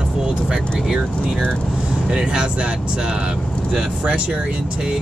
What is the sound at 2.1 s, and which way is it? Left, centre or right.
Speech, centre.